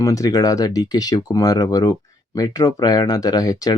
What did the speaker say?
ಮುಖ್ಯಮಂತ್ರಿಗಳಾದ ಡಿ.ಕೆ. ಶಿವಕುಮಾರ್ ರವರು ಮೆಟ್ರೋ ಪ್ರಯಾಣ ದರ ಹೆಚ್ಚಳ.